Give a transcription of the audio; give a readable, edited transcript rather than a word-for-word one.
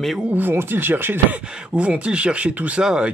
Mais où vont-ils chercher tout ça?